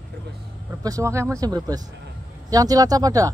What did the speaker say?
Brebes. Brebes, wah, masih Brebes. Yang Cilacap ada?